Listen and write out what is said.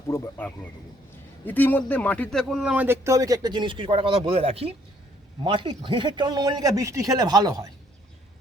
পুরো বার করে দেবো। ইতিমধ্যে মাটিতে করলে আমায় দেখতে হবে কি একটা জিনিস, কিছু করার কথা বলে রাখি, মাটি ঘেঁষের চন্দ্রমল্লিকা বৃষ্টি খেলে ভালো হয়।